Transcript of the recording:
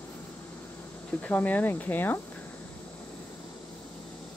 To come in and camp.